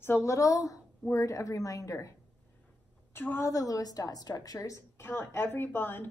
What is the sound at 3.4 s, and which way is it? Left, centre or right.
A woman's voice, left.